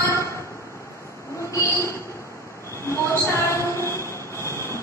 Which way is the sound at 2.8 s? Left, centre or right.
Left.